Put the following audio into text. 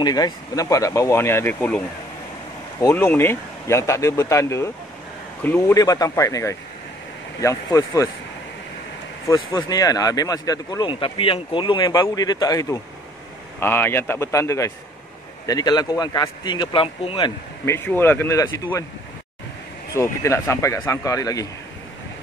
Ni guys, nampak tak bawah ni ada kolong? Kolong ni yang tak ada bertanda, clue dia batang pipe ni guys. Yang first ni kan, memang sudah ada kolong, tapi yang kolong yang baru dia letak kat situ. Yang tak bertanda guys. Jadi kalau korang casting ke pelampung kan, make sure lah kena kat situ kan. So kita nak sampai kat sangkar dia lagi.